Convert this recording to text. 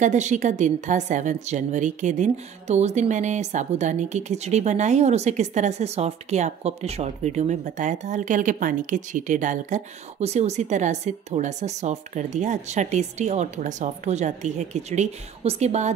एकादशी का दिन था 7 जनवरी के दिन, तो उस दिन मैंने साबूदाने की खिचड़ी बनाई और उसे किस तरह से सॉफ्ट किया आपको अपने शॉर्ट वीडियो में बताया था। हल्के हल्के पानी के छींटे डालकर उसे उसी तरह से थोड़ा सा सॉफ्ट कर दिया। अच्छा टेस्टी और थोड़ा सॉफ्ट हो जाती है खिचड़ी। उसके बाद।